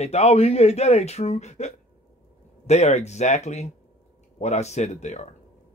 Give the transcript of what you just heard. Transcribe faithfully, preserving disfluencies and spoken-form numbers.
Oh, he ain't, that ain't true. They are exactly what I said that they are.